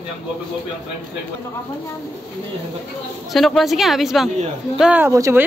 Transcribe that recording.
Yang gope-gope yang seribu. Sendok apanya? Sendok plastiknya habis, Bang. Iya. Lah, bocah-bocah.